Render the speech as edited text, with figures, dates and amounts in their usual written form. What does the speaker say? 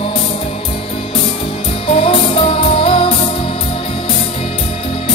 Un po'.